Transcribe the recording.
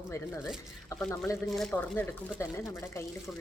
വരുന്നത്. അപ്പോൾ നമ്മളിതിങ്ങനെ തുറന്നെടുക്കുമ്പോൾ തന്നെ നമ്മുടെ കയ്യിൽ ഫുൾ.